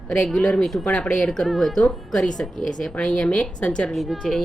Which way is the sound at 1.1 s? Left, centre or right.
Centre.